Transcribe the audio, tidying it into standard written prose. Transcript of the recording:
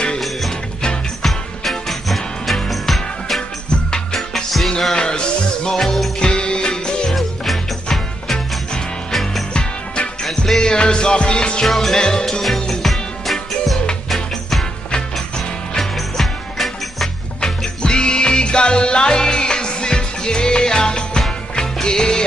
Singers smoking and players of instrument too. Legalize it, yeah, yeah.